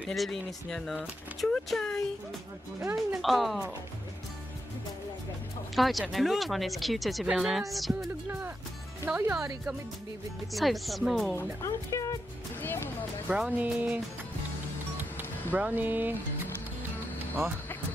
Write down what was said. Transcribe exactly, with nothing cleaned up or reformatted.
Nililinis niya, no? Chuchay! Ay, naku. Oh. I don't know which one is cuter, to be honest. Natulog na nga. Naku, yari kami bibit-bitin So small. Ang cute! Brownie! Brownie! Oh.